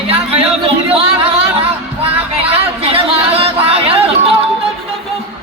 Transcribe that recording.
ย่าง ไก่ย่างสวนกวาง ไก่ย่างสวนกวางไก่ย่างสวนกวาง